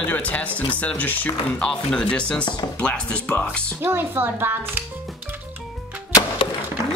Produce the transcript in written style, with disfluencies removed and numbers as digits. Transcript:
Do a test instead of just shooting off into the distance. Blast this box. You ain't forward box.